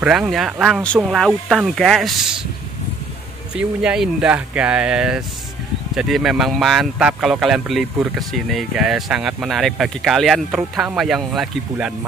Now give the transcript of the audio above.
Seberangnya langsung lautan guys. View-nya indah guys. Jadi memang mantap kalau kalian berlibur ke sini guys. Sangat menarik bagi kalian terutama yang lagi bulan.